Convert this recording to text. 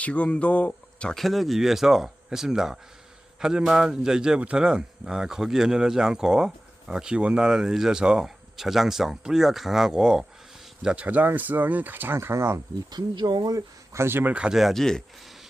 지금도 자, 캐내기 위해서 했습니다. 하지만 이제부터는 거기에 연연하지 않고 기후온난화에 있어서 저장성, 뿌리가 강하고 이제 저장성이 가장 강한 이 품종을 관심을 가져야지.